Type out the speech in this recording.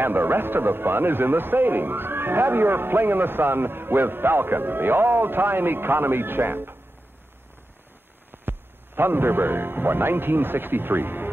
And the rest of the fun is in the savings. Have your fling in the sun with Falcon, the all-time economy champ. Thunderbird for 1963.